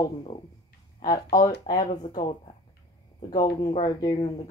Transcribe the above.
Golden Bull. Out of the gold pack. The Golden Grove Digger and the